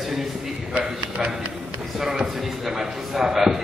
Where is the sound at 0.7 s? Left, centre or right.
Right.